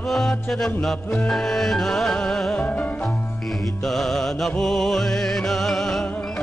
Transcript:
De una pena, gitana buena.